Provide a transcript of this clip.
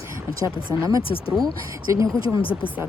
Навчатися на медсестру. Сьогодні я хочу вам записати.